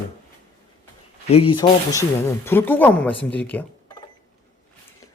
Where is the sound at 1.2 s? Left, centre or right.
Centre.